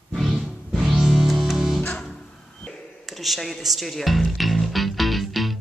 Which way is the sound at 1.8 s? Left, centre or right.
Centre.